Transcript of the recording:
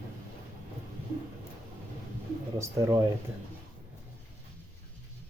Розтираєте.